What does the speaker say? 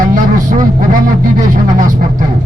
আল্লাহ রসুল কোবা মসজিদে এসে নামাজ পড়তেন।